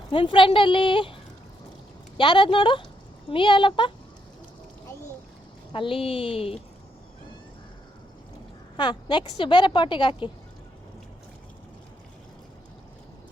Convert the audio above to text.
ನಿನ್ನ ಫ್ರೆಂಡಲ್ಲಿ ಯಾರದು ನೋಡು? ಮೀ ಅಲ್ಲಪ್ಪ ಅಲ್ಲಿ. ಹಾಂ, ನೆಕ್ಸ್ಟ್ ಬೇರೆ ಪಾಟಿಗೆ ಹಾಕಿ.